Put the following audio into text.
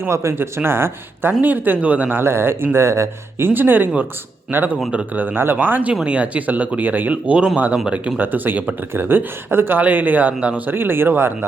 அதிகமாக பெஞ்சிருச்சுன்னா தண்ணீர் தேங்குவதனால இந்த இன்ஜினியரிங் ஒர்க்ஸ் நடந்து கொண்டிருக்கிறதுனால வாஞ்சி மணியாச்சி செல்லக்கூடிய ரயில் ஒரு மாதம் வரைக்கும் ரத்து செய்யப்பட்டிருக்கிறது. அது காலையிலேயா இருந்தாலும் சரி, இல்லை இரவாக இருந்தாலும்.